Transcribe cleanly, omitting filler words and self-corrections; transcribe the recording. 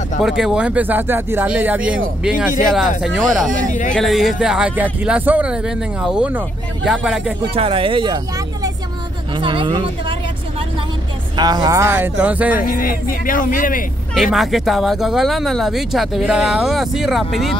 Porque vos empezaste a tirarle ya bien, bien hacia la señora. Que le dijiste que aquí las obras le venden a uno. Ya para que escuchara a ella. Ya te le decíamos nosotros, no sabes cómo te va a reaccionar una gente así. Ajá, entonces. Viejo, míreme. Y más que estaba algo galana la bicha, te hubiera dado así rapidito.